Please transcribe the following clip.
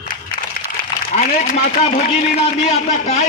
अनेक माता भगिनींना मी आता काय